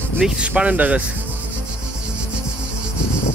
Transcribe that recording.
Nichts Spannenderes.